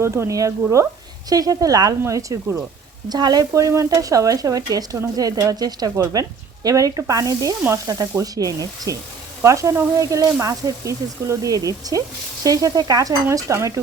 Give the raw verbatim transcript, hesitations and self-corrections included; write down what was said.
ধনিয়া গুঁড়ো, সেই সাথে লাল মরিচের গুঁড়ো। ঝালের পরিমাণটা সবাই সবাই টেস্ট অনুযায়ী দেওয়ার চেষ্টা করবেন। এবার একটু পানি দিয়ে মশলাটা কষিয়ে নিচ্ছি। কষানো হয়ে গেলে মাছের পিসেসগুলো দিয়ে দিচ্ছি, সেই সাথে কাঁচামরিচ, টমেটো।